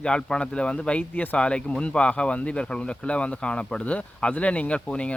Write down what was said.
யாழ்ப்பாணத்தில் வந்து வைத்தியசாலைக்கு முன்பாக வந்து இவர்களுடைய கிளை வந்து காணப்படுது. அதில் நீங்கள் போனீங்க.